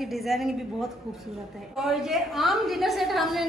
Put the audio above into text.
Designing भी बहुत खूबसूरत है। और ये आम डिनर सेट हमने।